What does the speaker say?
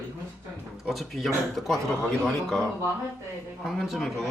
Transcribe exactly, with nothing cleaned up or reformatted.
어차피 이 학년 때 과 들어가기도 하니까 말할 때 내가 한 번쯤은 경험.